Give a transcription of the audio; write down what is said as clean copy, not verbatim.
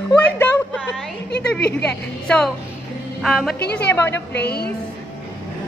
Why daw? Why? Interview. Okay. So, what can you say about the place?